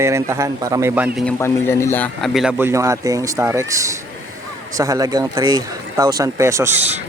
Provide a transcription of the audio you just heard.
Rentahan para may bonding yung pamilya nila. Available yung ating Starex sa halagang 3,000 pesos.